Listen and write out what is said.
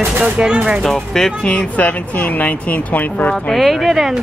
Still getting ready. So 15, 17, 19, 21st, Well, they didn't.